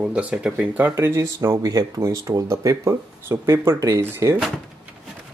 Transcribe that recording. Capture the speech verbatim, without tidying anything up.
All the setup in cartridges. Now we have to install the paper. So paper tray is here.